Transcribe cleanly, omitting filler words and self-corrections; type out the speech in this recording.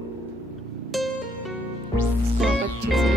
इसको आप अच्छे से।